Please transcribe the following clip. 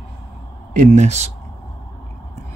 in this.